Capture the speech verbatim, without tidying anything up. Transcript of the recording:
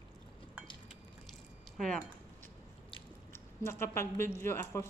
Kaya nakapag-video ako.